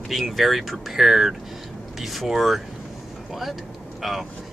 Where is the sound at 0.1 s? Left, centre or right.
Centre.